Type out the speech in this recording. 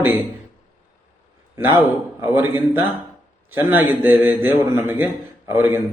ನಾವು ಅವರಿಗಿಂತ ಚೆನ್ನಾಗಿದ್ದೇವೆ, ದೇವರು ನಮಗೆ ಅವರಿಗಿಂತ.